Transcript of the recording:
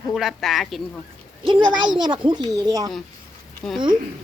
ผู้รับตากินพู กินไวๆเนี่ยบักหูขี่เนี่ย อืม หืม